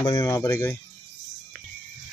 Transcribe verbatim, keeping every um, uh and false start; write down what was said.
Kami mga pare ko.